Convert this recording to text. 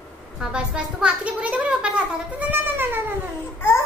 ହଁ, ବାସ୍ ବାସ୍, ତୁ ଆଖିରେ ପୁରେଇ ଦେବୁ ବାପା। ଥା ଥା, ନା ନା ନା ନା ନା।